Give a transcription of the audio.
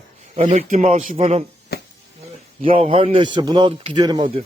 Emekli maaşı falan. Ya her neyse, bunu alıp gidelim hadi.